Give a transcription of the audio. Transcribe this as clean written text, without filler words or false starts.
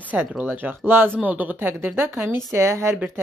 Sədr olacaq. Lazım olduğu təqdirdə komissiyaya hər bir.